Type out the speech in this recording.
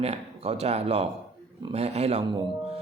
เนี่ยเขาจะหลอก ให้เรางง